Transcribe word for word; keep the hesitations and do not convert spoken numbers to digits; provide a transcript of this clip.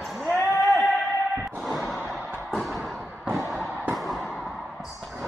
Не!